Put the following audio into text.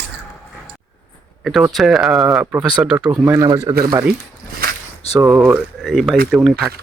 এটা হচ্ছে professor doctor Humayun আজাদের বাড়ি। সো এই বাড়িতে উনি।